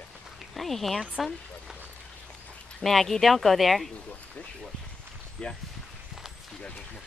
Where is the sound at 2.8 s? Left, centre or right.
Centre.